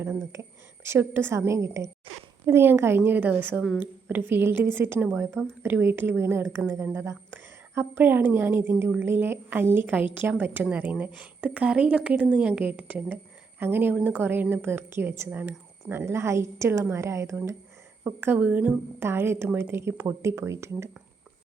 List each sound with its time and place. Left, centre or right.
0.9 s a woman's voice: right
18.3 s a woman's voice: centre
18.9 s a woman's voice: right